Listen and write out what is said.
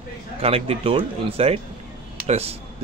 Connect the tool inside, press.